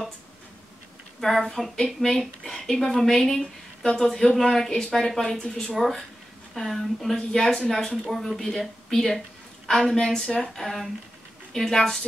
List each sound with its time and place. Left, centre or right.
1.2 s speech: centre